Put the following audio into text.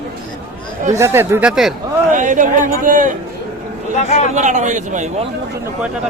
দুই দাঁতের, দুই দাঁতের। এটা বলবো যে শনিবার আটা হয়ে গেছে ভাই, অল্প জন্য কয়টা।